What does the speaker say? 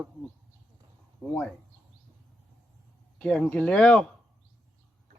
ห่วย แกงกินแล้ว